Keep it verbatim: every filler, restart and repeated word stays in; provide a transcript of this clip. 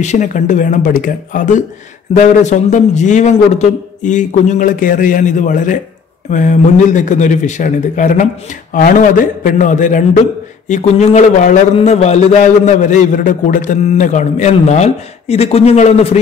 ഫിഷിനെ കണ്ട് വേണം പഠിക്കാൻ. അത് എന്താ പറയുക, സ്വന്തം ജീവൻ കൊടുത്തും ഈ കുഞ്ഞുങ്ങളെ കെയർ ചെയ്യാൻ ഇത് വളരെ മുന്നിൽ നിൽക്കുന്ന ഒരു ഫിഷാണിത്. കാരണം ആണും അതെ പെണ്ണും അതെ, രണ്ടും ഈ കുഞ്ഞുങ്ങൾ വളർന്ന് വലുതാകുന്നവരെ ഇവരുടെ കൂടെ തന്നെ കാണും. എന്നാൽ ഇത് കുഞ്ഞുങ്ങളൊന്ന് ഫ്രീ